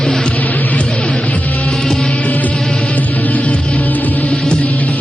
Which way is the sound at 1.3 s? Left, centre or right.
Left.